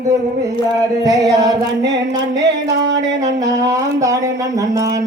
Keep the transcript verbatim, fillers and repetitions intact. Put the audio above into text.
கும்மியாடி. செய்யார் தன்னே நன்னே நானே நன்னாம் தானே நன்னான்.